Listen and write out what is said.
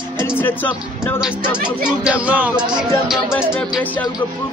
Heading to the top, never gonna stop. Go prove them wrong, go prove them wrong. West pressure, we go prove.